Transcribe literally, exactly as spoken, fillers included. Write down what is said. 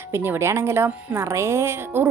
പിന്നെ ഇവിടെയാണെങ്കിലോ നിറയെ.